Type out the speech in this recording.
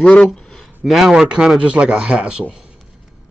Little, now are kind of just like a hassle.